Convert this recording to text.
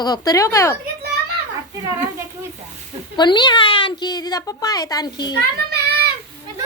हो, तरी हो काय हो? पण मी हाय आणखी, तिचा पप्पा आहेत आणखी.